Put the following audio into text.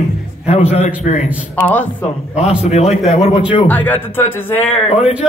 How was that experience? Awesome. Awesome. You like that? What about you? I got to touch his hair. Oh, did you?